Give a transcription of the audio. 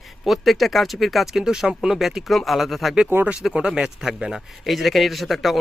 প্রত্যেকটা কারচুপির কাজ কিন্তু সম্পূর্ণ ব্যতিক্রম আলাদা থাকবে, কোনোটার সাথে কোনোটা ম্যাচ থাকবে না। এই যে দেখেন, এটার সাথে একটা